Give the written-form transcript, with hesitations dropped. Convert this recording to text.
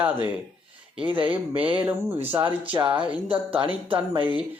இதை மேலும் விசாரிச்சா இந்த தனித்தன்மை.